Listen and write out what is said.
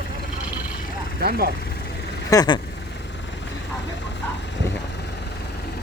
ดันบอก